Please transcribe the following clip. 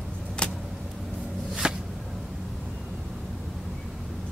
(no speech)